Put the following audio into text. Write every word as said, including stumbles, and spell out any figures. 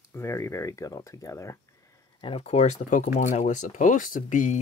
Very, very good altogether. And of course, the Pokemon that was supposed to be